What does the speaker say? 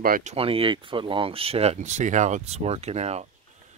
By 28 foot long shed and see how it's working out.